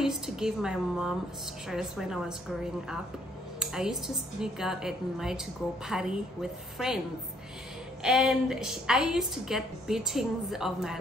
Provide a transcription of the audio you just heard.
I used to give my mom stress when I was growing up. I used to sneak out at night to go party with friends. And I used to get beatings of my